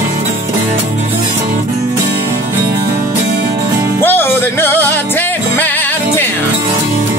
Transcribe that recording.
Whoa, they know I take 'em out of town.